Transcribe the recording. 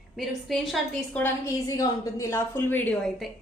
మీరు screen shot తీసుకోవడానికి ఈజీగా ఉంటుంది ఇలా ఫుల్ వీడియో అయితే.